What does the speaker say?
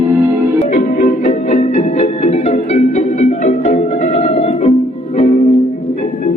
(no speech)